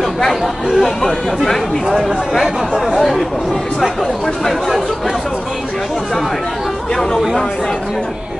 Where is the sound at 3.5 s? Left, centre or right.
Centre.